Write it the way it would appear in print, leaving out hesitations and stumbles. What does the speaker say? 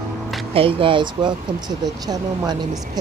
Hey guys, welcome to the channel. My name is